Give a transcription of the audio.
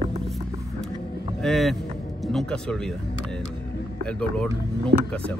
Nunca se olvida, el dolor nunca se va.